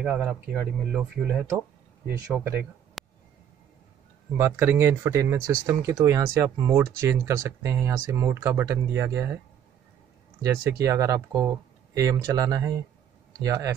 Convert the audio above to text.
अगर आपकी गाड़ी में लो फ्यूल है तो ये शो करेगा। बात करेंगे इंफोटेनमेंट सिस्टम की, तो यहाँ से आप मोड चेंज कर सकते हैं। यहाँ से मोड का बटन दिया गया है, जैसे कि अगर आपको AM चलाना है या